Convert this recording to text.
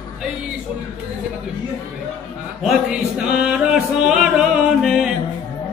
কৃষ্ণৰ চৰণে।